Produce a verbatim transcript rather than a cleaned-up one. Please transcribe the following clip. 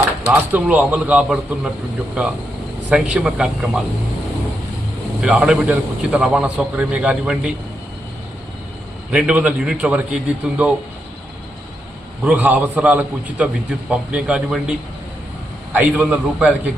రాష్ట్రంలో అమలు కాబడుతున్నటువంటి యొక్క సంక్షేమ కార్యక్రమాలు, ఆడబిడ్డలకు ఉచిత రవాణా సౌకర్యమే కానివ్వండి, రెండు వందల యూనిట్ల వరకు ఏదైతుందో గృహ అవసరాలకు ఉచిత విద్యుత్ పంపిణీ కానివ్వండి, ఐదు వందల రూపాయలకి.